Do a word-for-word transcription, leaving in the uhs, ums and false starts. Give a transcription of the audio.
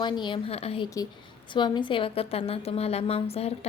नियम हा आहे की स्वामी सेवा करताना तुम्हाला मांसाहार.